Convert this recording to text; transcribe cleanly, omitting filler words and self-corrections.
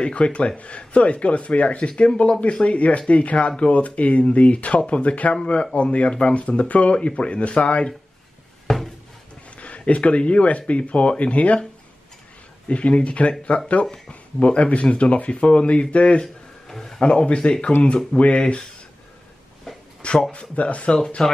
Quickly. So it's got a 3-axis gimbal, obviously. The SD card goes in the top of the camera on the Advanced and the Pro. You put it in the side. It's got a USB port in here if you need to connect that up, but everything's done off your phone these days. And obviously it comes with props that are self-tied.